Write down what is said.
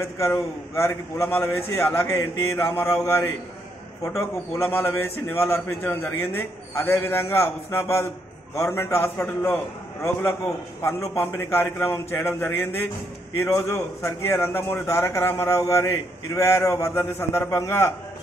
అంబేద్కర్ గారికి పూలమాల వేసి, అలాగే ఎన్టీ రామారావు గారి ఫోటోకు పూలమాల వేసి నివాళులర్పించడం జరిగింది. అదేవిధంగా హుస్నాబాద్ గవర్నమెంట్ హాస్పిటల్లో రోగులకు పండ్లు పంపిణీ కార్యక్రమం చేయడం జరిగింది. ఈరోజు స్వర్గీయ నందమూరి తారక రామారావు గారి 26వ వర్ధంతి సందర్భంగా.